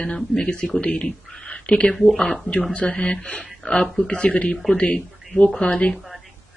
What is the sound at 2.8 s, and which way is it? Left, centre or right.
A woman's voice, left.